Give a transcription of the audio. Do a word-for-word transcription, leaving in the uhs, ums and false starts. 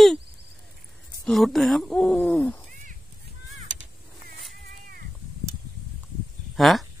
หลุดนะครับโอ้ ฮะ